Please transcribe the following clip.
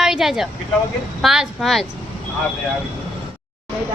આવી જાજો. કેટલા વાગે? 5 5. હા ભાઈ, આવી.